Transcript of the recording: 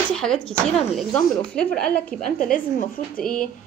حاجات كتيرة من ال example of lever. قال لك يبقى انت لازم المفروض إيه؟